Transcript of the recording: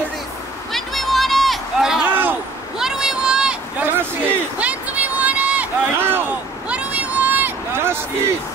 When do we want it? Now! What do we want? Justice! When do we want it? Now! What do we want? Justice!